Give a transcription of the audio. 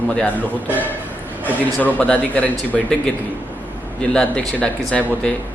मध्ये आलो होतो. तेथील सर्व पदाधिकाऱ्यांची बैठक घेतली. जिल्हा अध्यक्ष डाकी साहेब होते.